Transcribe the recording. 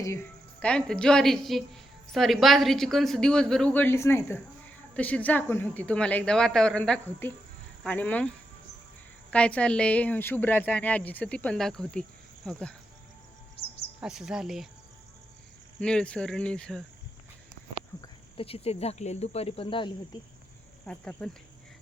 काय म्हणते, ज्वारीची, सॉरी, बाजरीची कणसं दिवसभर उघडलीच नाही तर तशीच झाकून होती. तुम्हाला एकदा वातावरण दाखवते आणि मग काय चाललंय शुभ्राचं आणि आजीचं ती पण दाखवते. हो का, असं झालंय, निळसर निळसर. हो का, तशीच एक झाकलेली, दुपारी पण दावली होती, आता पण.